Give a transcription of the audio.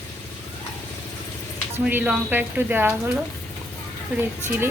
কাশ্মীরি লঙ্কা একটু দেওয়া হলো, রেড চিলি।